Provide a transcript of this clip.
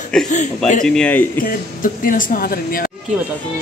Apache नहीं आई। दुखती नस में हाथ रख दिया, क्या बता तू।